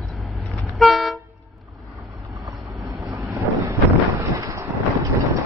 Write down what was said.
(no speech)